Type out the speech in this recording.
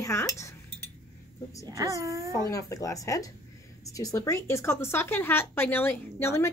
Hat. Oops, yeah. Just falling off the glass head. It's too slippery. It's called the Sockhead Hat by Nellie.